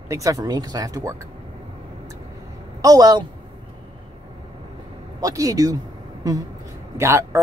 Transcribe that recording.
Except for me, because I have to work. Oh well. What can you do? Got